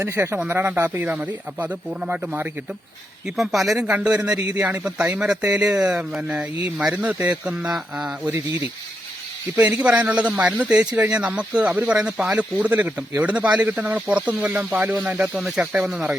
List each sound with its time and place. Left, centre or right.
0.0 s speech: right
1.0 s speech: centre
3.2 s a man's voice: centre
9.6 s a man's voice: centre
15.4 s a man's voice: centre